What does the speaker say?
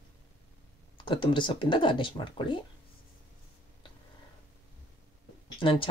ಕೊತ್ತಂಬರಿ ಸೊಪ್ಪಿಂದ ಗಾರ್ನಿಷ್ ಮಾಡ್ಕೊಳ್ಳಿ. ನನ್ನ.